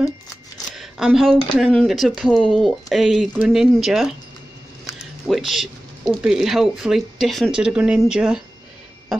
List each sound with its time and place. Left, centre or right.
0.7 s speech: centre
5.3 s speech: centre